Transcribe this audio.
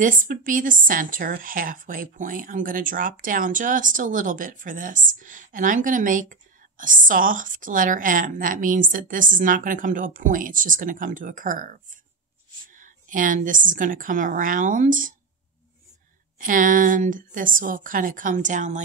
This would be the center halfway point. I'm going to drop down just a little bit for this, and I'm going to make a soft letter M. That means that this is not going to come to a point. It's just going to come to a curve. And this is going to come around, and this will kind of come down like